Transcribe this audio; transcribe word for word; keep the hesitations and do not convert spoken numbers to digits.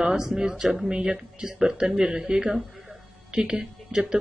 में, इस जग में या जिस बर्तन में रहेगा, ठीक है, जब तक।